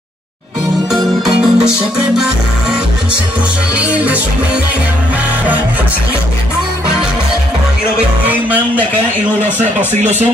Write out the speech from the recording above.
Se preparó, se puso linda, su amiga llamaba. Salió de rumba. Quiero ver quién manda acá en Oloaza, si lo son.